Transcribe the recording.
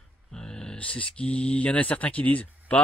C'est ce qu'il y en a certains qui disent. Pas.